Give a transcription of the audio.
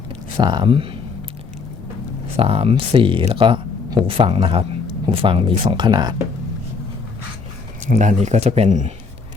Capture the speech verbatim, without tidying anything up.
สาม สาม สี่ แล้วก็หูฟังนะครับ หูฟังมี สอง ขนาด ด้านนี้ก็จะเป็น